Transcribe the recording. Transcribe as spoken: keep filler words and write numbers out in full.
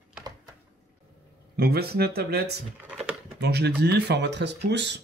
Donc voici notre tablette. Donc je l'ai dit, format treize pouces.